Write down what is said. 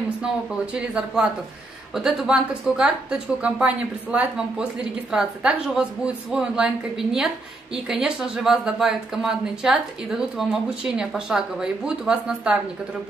Мы снова получили зарплату. Вот эту банковскую карточку компания присылает вам после регистрации. Также у вас будет свой онлайн-кабинет и, конечно же, вас добавят в командный чат и дадут вам обучение пошаговое. И будет у вас наставник, который